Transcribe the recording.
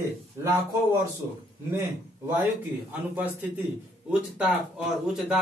लाखों वर्षों में वायु की अनुपस्थिति, उच्च ताप और उच्च दाब।